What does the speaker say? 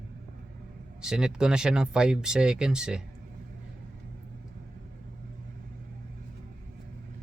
Sinet ko na siya ng 5 seconds eh.